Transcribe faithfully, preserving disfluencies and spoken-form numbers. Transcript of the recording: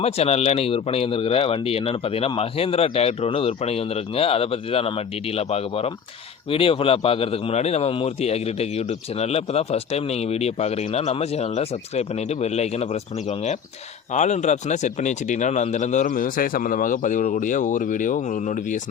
நம்ம சேனலில் இன்றைக்கி விற்பனை வந்திருக்கிற வண்டி என்னென்னு பார்த்தீங்கன்னா, மகேந்திரா டிராக்டர் ஒன்று விற்பனைக்கு வந்திருக்குங்க. அதை பற்றி தான் நம்ம டீட்டெயிலாக பார்க்க போகிறோம். வீடியோ ஃபுல்லாக பார்க்குறதுக்கு முன்னாடி நம்ம மூர்த்தி அக்ரிடெக் யூடியூப் சேனலில் இப்போ தான் ஃபஸ்ட் டைம் நீங்கள் வீடியோ பார்க்குறீங்கன்னா, நம்ம சேனலில் சப்ஸ்கிரைப் பண்ணிவிட்டு பெல் ஐக்கனை ப்ரெஸ் பண்ணிக்கோங்க. ஆல் என்ற ஆப்ஷனை செட் பண்ணி வச்சுட்டிங்கன்னா, நான் தினந்தோறும் விவசாய சம்மந்தமாக பதிவிடக்கூடிய ஒவ்வொரு வீடியோவும் உங்களுக்கு நோட்டிஃபிகேஷன்.